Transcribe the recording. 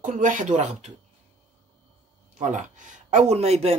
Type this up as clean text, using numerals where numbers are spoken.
كل واحد ورغبته. Voilà، أول ما يبان.